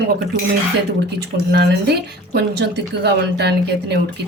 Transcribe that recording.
ఒక 2 మినిట్స్ అయితే ఉడికించుకుంటున్నానండి. కొంచెం తిక్కుగా ఉండటానికి అయితే నేను.